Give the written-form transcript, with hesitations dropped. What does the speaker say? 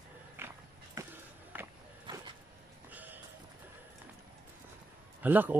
Hala,